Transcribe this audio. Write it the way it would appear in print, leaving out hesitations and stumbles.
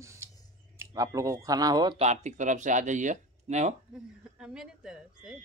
आप लोगों को खाना हो तो आरती की तरफ से आ जाइए, नहीं हो? मेरे तरफ से।